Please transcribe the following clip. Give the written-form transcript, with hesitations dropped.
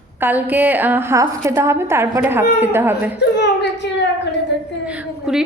কালকে হাফ খেতে হবে, তারপরে হাফ খেতে হবে। 20।